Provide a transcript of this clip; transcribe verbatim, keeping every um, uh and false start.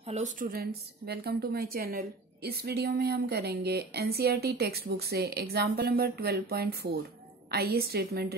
Hello students, welcome to my channel. इस video में हम करेंगे N C E R T text book से example number twelve point four. आइए statement.